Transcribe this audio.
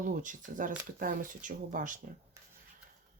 Получится. Зараз питаємося, чого башня.